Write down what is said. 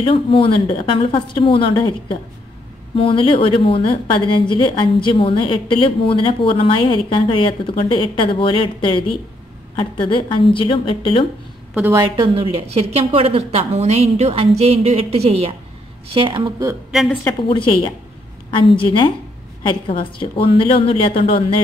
3 ഉണ്ട്. അപ്പം നമ്മൾ ഫസ്റ്റ് 3 കൊണ്ട് ഹരിക്കുക. 3-ൽ ഒരു 3, 15-ൽ 5 3, 8-ൽ 3-നെ പൂർണ്ണമായി ഹരിക്കാൻ കഴിയാത്തത് കൊണ്ട് 8 അതുപോലെ എടുത്തെഴുതി. അടുത്തത് 5-ലും 8-ലും പൊതുവായിട്ടൊന്നുമില്ല. ശരിക്കും നമുക്ക് ഇവിടെ നിർത്താം. 3 × 5 × 8 ചെയ്യാം. പക്ഷേ നമുക്ക് 2 സ്റ്റെപ്പ് കൂടി ചെയ്യാം. 5-നെ ഹരിക്കുക ഫസ്റ്റ്. 1-ലൊന്നും ഇല്ലാത്തതുകൊണ്ട് 1.